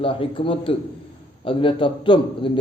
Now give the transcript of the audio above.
ഹിക്മത്ത്, അതിന്റെ തത്വം, അതിന്റെ